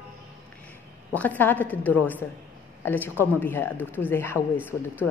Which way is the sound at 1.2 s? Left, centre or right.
Centre.